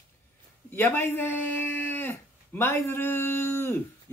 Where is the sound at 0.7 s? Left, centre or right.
Left.